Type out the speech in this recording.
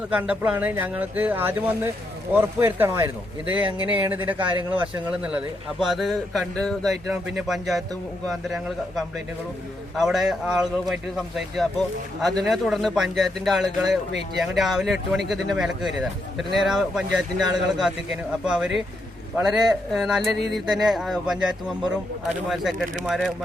കണ്ടപ്പോഴാണ് ഞങ്ങൾക്ക് ആദ്യം വന്ന് ഉറപ്പ് വരുത്തണമായിരുന്നു ഇത് എങ്ങനെയാണ് ഇതിന്റെ കാര്യങ്ങൾ വശങ്ങൾ എന്നുള്ളത്. അപ്പോൾ അത് കണ്ട് ഇതായിട്ടാണ് പിന്നെ പഞ്ചായത്ത് മുഖാന്തരം ഞങ്ങൾ കംപ്ലൈന്റുകളും അവിടെ ആളുകളുമായിട്ട് സംസാരിച്ചു. അപ്പോൾ അതിനെ തുടർന്ന് പഞ്ചായത്തിന്റെ ആളുകളെ വെയിറ്റ് ചെയ്യാം. ഞങ്ങൾ രാവിലെ 8 മണിക്ക് ഇതിന്റെ മേലെ കയറിയതാണ്. ഇത്ര നേരം പഞ്ചായത്തിന്റെ ആളുകളെ കാത്തിക്കാനും. അപ്പോൾ അവര് വളരെ നല്ല രീതിയിൽ തന്നെ പഞ്ചായത്ത് മെമ്പറും അതുപോലെ സെക്രട്ടറിമാരെ.